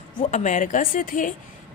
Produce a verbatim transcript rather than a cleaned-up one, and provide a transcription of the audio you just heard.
वो अमेरिका से थे।